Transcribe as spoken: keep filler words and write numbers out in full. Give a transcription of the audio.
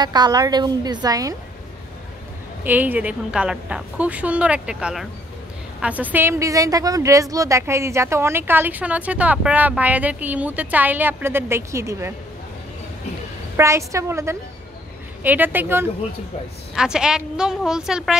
Colour এবং design, এই যে দেখুন কালারটা খুব সুন্দর একটা কালার। আচ্ছা, সেম ডিজাইন থাকবে। আমি ড্রেসগুলো দেখাই দিই যাতে অনেক কালেকশন আছে, তো আপনারা ভাইয়াদেরকে ইমুতে চাইলে আপনাদের দেখিয়ে দিবে। প্রাইসটা বলে দেন। এটাতে কোন হোলসেল প্রাইস? আচ্ছা, একদম হোলসেল প্রাইস।